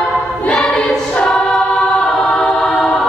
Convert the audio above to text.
Let it shine.